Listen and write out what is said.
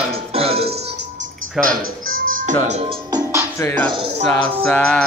Colors, colors, colors, colors. Straight out the south side.